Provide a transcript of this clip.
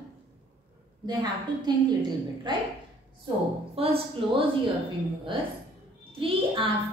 They have to think little bit, right? So first close your fingers. 3 after.